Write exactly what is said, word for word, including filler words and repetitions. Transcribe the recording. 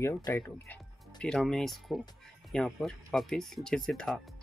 गया और टाइट हो गया। फिर हमें इसको यहाँ पर वापस जैसे था।